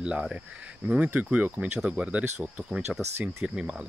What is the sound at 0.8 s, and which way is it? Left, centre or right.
Speech, right.